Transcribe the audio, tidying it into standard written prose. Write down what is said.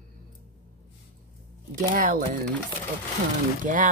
Gallons upon gallons.